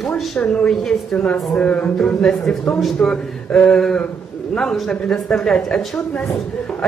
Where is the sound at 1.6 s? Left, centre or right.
Left.